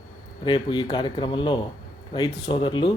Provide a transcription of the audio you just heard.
రేపు ఈ కార్యక్రమంలో రైతు సోదరులు.